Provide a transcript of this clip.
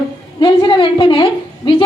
తెలిసిన వెంటనే.